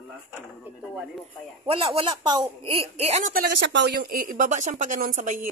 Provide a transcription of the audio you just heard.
Ituwad mo pa yan. Wala, Pau. Ano talaga siya, Pau, yung ibaba siyang pag ganon sa.